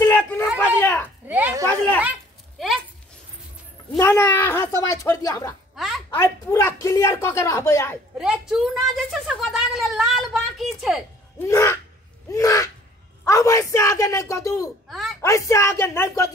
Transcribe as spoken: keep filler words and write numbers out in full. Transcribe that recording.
बदले बदले रे बदले। ए ना ना अहाँ सब आइ छोड़ दिया हमरा, आइ पूरा क्लियर क के रहबै आइ। रे चूना जे छै से गोदा गेलै, लाल बाकी छै। ना ना अब ऐसे आगे नहीं कदू, ऐसे आगे नहीं कदू।